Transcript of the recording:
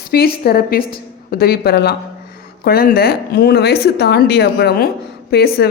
Speech therapist உதவி பெறலாம். குழந்தை 3 வயசு தாண்டிய அப்புறமும் பேச.